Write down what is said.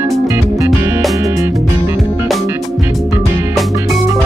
(no speech)